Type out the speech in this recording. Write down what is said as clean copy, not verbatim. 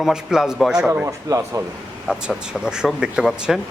মাস plus বয়স হবে। 11 মাস plus হবে। আচ্ছা আচ্ছা, দর্শক দেখতে পাচ্ছেন।